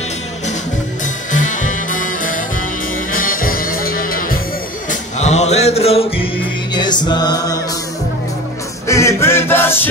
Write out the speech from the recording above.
Ale drogi nie znam. I pytasz się.